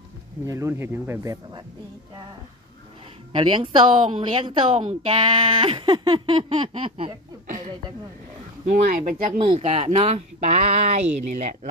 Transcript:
มีรุ่นเห็นหยังแบบ สวัสดีจ้า เลี้ยงส่ง เลี้ยงส่งจ้า จักสิไปได้จักมื้อ ง่วยไปจักมื้อกะเนาะ ไปนี่แหละ